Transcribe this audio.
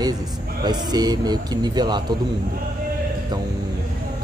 Meses vai ser meio que nivelar todo mundo. Então,